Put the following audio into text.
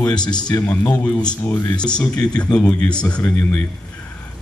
Новая система, новые условия, высокие технологии сохранены.